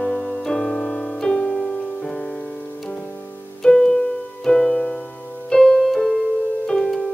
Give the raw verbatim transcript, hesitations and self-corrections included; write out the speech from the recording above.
(no speech)